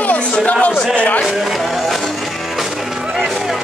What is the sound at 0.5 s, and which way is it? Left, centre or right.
Speech, left.